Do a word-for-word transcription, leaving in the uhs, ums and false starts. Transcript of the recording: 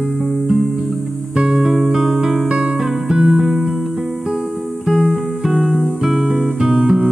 (no speech)